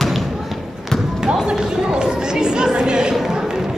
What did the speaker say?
That was a cute little She's so sweet.